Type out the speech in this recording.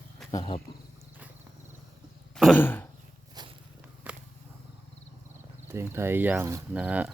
นะครับ เตียงไทยยังนะฮะ